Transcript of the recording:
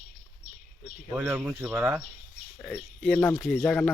Boiler Munshipara. এর নাম কি, জায়গার নাম?